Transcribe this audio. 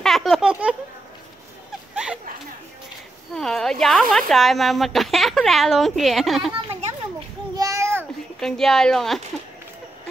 Ra luôn. Trời ơi, gió quá trời mà cởi áo ra luôn kìa. Mình giống như một con dê luôn. Con dơi luôn à.